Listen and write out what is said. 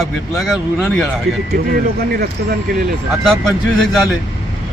घेतला का रुग्णांनी घेतला? किती लोकांनी रक्तदान केलेले आहे सर? आता 25 एक झाले.